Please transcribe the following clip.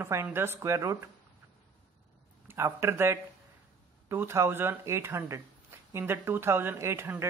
Find the square root. After that 2800. In the 2800.